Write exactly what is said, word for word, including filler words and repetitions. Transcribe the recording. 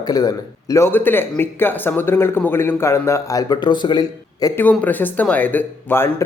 തന്നെ. ലോകത്തിലെ മിക്ക സമുദ്രങ്ങൾക്ക് മുകളിലും കാണുന്ന ആൽബട്രോസുകളിൽ ഏറ്റവും പ്രശസ്തമായത് വാണ്ടറിംഗ്.